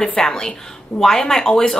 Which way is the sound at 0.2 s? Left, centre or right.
Left.